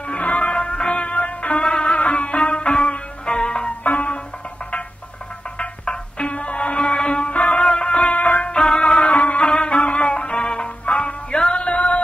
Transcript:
(no speech)